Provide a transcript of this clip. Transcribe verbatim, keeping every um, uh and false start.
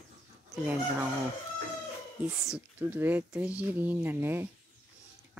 Que legal, ó. Isso tudo é tangerina, né?